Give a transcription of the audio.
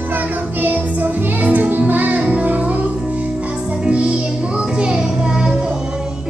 Cuando pienso en tu mano, hasta aquí hemos llegado.